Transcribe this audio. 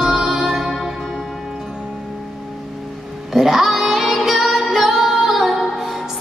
But I ain't got no one.